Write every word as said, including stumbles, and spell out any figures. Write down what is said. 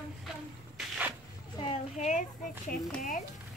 So here's the chicken.